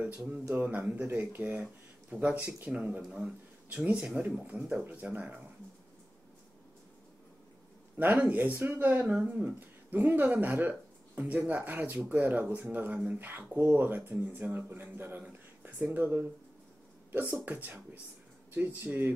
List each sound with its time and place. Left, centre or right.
0.6 s a man's voice: right
8.0 s speech: right
9.0 s speech: centre
9.3 s speech: right